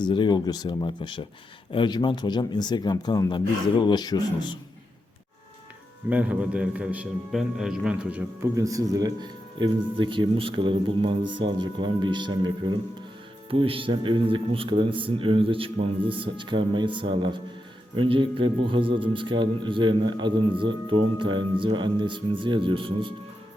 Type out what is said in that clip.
Sizlere yol göstereyim arkadaşlar. Ercüment Hocam Instagram kanalından bizlere ulaşıyorsunuz. Merhaba değerli kardeşlerim, ben Ercüment Hoca. Bugün sizlere evinizdeki muskaları bulmanızı sağlayacak olan bir işlem yapıyorum. Bu işlem evinizdeki muskaların sizin önünüze çıkarmayı sağlar. Öncelikle bu hazırladığımız kağıdın üzerine adınızı, doğum tarihinizi ve anne isminizi yazıyorsunuz.